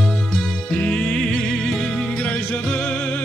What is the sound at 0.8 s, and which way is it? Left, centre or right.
Music, left.